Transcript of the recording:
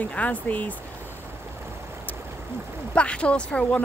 As these battles for one